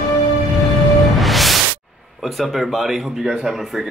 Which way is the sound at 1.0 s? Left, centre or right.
Centre.